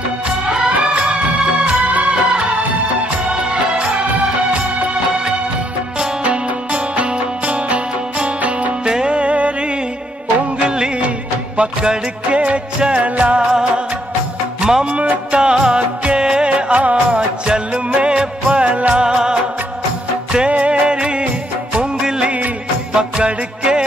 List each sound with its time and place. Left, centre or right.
0.5 s music: right
1.1 s music of bollywood: right
6.2 s music: right
8.8 s music: right
11.5 s music: right
13.4 s music: centre; by 17.2 s right
17.5 s music: right
18.9 s music: right
20.4 s music: right
22.9 s music: right